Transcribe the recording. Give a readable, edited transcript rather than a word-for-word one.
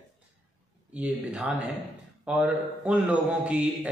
ये विधान है। और उन लोगों की